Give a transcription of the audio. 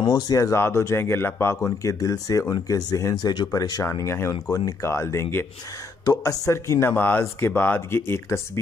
से आज़ाद हो जाएंगे। अल्लाह पाक उनके दिल से, उनके ज़हन से जो परेशानियां हैं उनको निकाल देंगे। तो असर की नमाज के बाद ये एक तस्बीह।